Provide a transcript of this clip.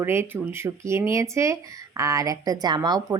করে চুল শুকিয়ে নিয়েছে আর একটা জামাও পরে।